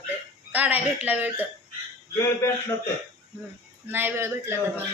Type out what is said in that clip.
काढाय भेटला वेळ तर. वेळ भेटला तर. नाही वेळ भेटला तर मग.